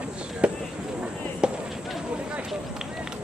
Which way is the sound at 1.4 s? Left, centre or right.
Centre.